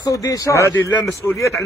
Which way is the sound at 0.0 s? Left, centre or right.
Left.